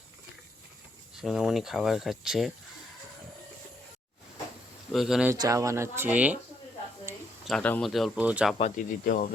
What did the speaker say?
সোনামণি খাবার খাচ্ছে। তো এখানে চা বানাচ্ছি, চাটার মধ্যে অল্প চা পাতি দিতে হবে।